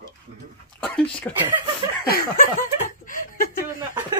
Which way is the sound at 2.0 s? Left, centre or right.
Left.